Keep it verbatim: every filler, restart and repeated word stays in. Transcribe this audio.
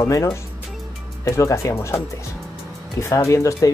Lo menos es lo que hacíamos antes. Quizá viendo este